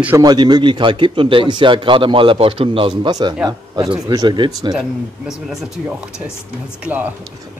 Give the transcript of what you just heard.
Schon mal die Möglichkeit gibt und der ist ja gerade mal ein paar Stunden aus dem Wasser. Ja, ne? Also frischer geht's nicht. Dann müssen wir das natürlich auch testen, ganz klar.